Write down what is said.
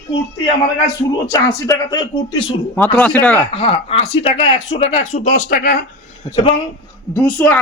কুর্তি আমাদের কাছে শুরু হচ্ছে 80 টাকা থেকে কুর্তি শুরু। মাত্র 80 টাকা? হ্যাঁ, 80 টাকা, 100 টাকা, 110 টাকা এবং 200।